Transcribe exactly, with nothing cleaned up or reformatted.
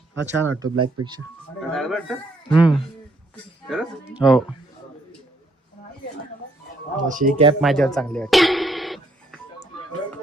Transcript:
हा छान वाटतो ब्लॅक पेक्षा. हम्म. हो, अशी कॅप माझ्यावर चांगली वाटते.